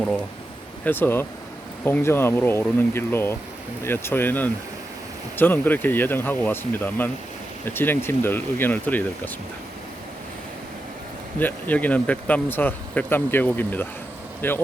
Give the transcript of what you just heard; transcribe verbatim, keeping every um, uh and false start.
해서 봉정암으로 오르는 길로 애초에는 저는 그렇게 예정하고 왔습니다만 진행팀들 의견을 들어야 될 것 같습니다. 이제 여기는 백담사 백담계곡입니다. 예,